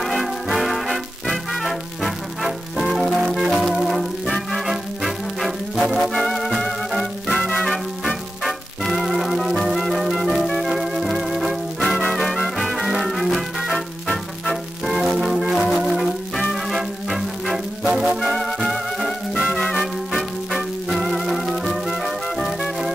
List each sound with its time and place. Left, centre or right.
0.0 s music: centre
7.3 s music: centre
8.5 s music: centre
19.4 s music: centre
19.7 s music: centre